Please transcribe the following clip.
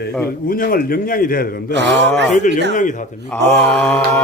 이걸 운영할 역량이 돼야 되는데 저희들 역량이 다 됩니다. 아.